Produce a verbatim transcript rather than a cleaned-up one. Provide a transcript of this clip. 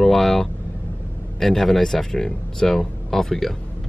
While and have a nice afternoon. So off we go.